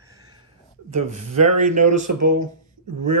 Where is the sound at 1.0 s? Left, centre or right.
Right.